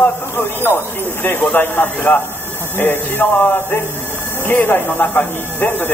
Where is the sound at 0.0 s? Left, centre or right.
Left.